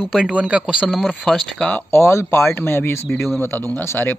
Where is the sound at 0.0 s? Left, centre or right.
Centre.